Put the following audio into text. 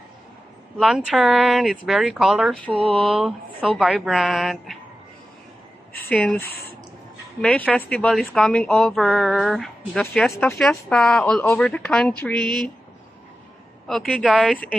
Lantern, it's very colorful, so vibrant. Since May Festival is coming over, the fiesta fiesta all over the country. Okay guys,